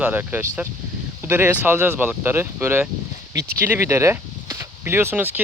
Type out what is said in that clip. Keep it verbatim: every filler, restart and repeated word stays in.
Var arkadaşlar. Bu dereye salacağız balıkları. Böyle bitkili bir dere. Biliyorsunuz ki.